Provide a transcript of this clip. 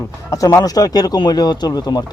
আচ্ছা, মানুষটা কিরকম হইলে চলবে তোমার?